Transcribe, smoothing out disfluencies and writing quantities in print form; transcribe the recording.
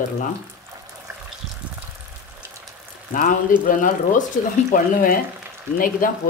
வரலாம். நான் வந்து இவ்வளோ நாள் ரோஸ்ட்டு தான் பண்ணுவேன், இன்றைக்கி தான்.